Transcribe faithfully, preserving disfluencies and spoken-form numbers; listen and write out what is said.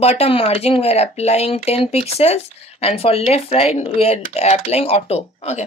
Bottom margin we are applying ten pixels, and for left right we are applying auto. Okay.